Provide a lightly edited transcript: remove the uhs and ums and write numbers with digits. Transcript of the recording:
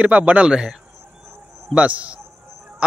कृपा बनल रहे बस।